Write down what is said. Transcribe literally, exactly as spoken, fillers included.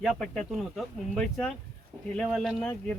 या पट्ट्यातून होतं. मुंबईच्या ठेल्यावाल्यांना गिर.